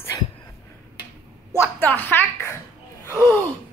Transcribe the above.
What the heck?